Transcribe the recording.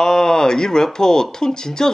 이 래퍼 톤 진짜.